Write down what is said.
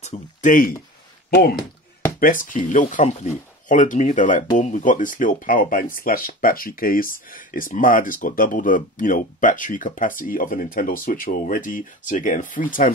Today, boom, Beskey, little company, hollered me. They're like, boom, we got this little power bank slash battery case. It's mad. It's got double the, you know, battery capacity of the Nintendo Switch already. So you're getting 3 times